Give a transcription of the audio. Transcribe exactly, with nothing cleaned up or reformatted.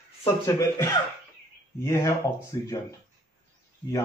सबसे पहले ये है ऑक्सीजन।